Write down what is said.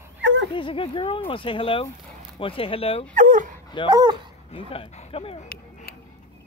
She's a good girl. You want to say hello? Want to say hello? No? Okay. Come here.